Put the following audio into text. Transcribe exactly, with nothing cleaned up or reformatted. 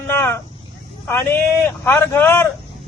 आणि हर घर.